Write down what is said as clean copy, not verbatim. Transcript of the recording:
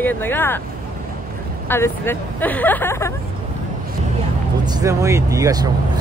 いうのがあれですね。どっちでもいいって言いがちだもん。